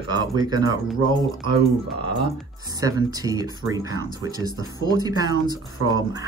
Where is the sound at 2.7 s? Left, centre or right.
Centre.